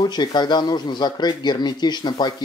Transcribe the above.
Случай, когда нужно закрыть герметично пакет.